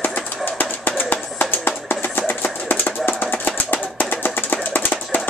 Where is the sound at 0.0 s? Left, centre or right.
Left.